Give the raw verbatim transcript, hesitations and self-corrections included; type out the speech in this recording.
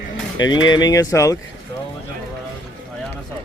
Eline emeğine sağlık. Sağ ol hocam, Allah razı olsun. Ayağına sağlık.